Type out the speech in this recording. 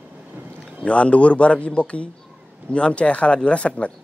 Ñu ànd wër barab yi mbokk yi, ñu am ci ay xalaat yu rafet nag.